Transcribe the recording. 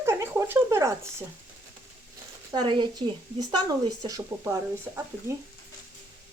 Не хоче обиратися. Зараз я ті дістану листя, що попарилися, а тоді.